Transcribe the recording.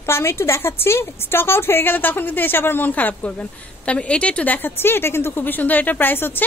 তো আমি একটু দেখাচ্ছি, স্টক আউট হয়ে গেলে তখন কিন্তু এসে আবার মন খারাপ করবেন। তো আমি এটা একটু দেখাচ্ছি, এটা কিন্তু খুবই সুন্দর। এটা প্রাইস হচ্ছে